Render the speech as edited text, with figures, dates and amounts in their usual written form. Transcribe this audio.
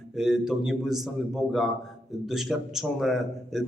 To nie były ze strony Boga doświadczone.